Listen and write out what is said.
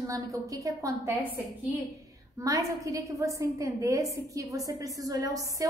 Dinâmica, o que que acontece aqui, mas eu queria que você entendesse que você precisa olhar o seu